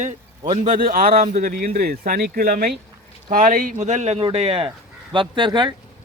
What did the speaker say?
9 6ஆம் தேதி இன்று சனிக்கிழமை காலை முதல் எங்களுடைய பக்தர்கள்